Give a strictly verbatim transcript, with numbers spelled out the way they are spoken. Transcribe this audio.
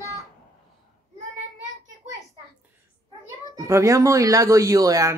No, non è neanche questa. Proviamo, Proviamo il lago Yuan.